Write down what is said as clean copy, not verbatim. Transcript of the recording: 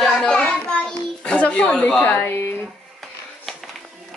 Az a Fannikáé.